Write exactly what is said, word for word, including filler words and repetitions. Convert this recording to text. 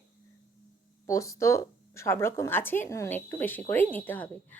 পোস্ত সব রকম আছে, নুন একটু বেশি করেই দিতে হবে।